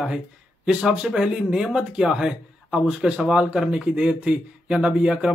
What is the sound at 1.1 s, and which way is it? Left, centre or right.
A man's voice, centre.